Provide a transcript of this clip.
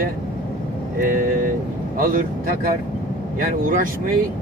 Alır, takar. Yani uğraşmayı.